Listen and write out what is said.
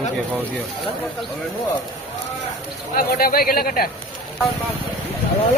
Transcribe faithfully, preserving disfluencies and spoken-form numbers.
રૂપિયા ભાવ થયો. મોટા ભાઈ, કેટલા કટા?